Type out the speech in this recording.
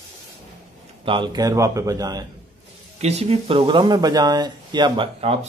ताल कहरवा पे बजाएं, किसी भी प्रोग्राम में बजाएं या आप।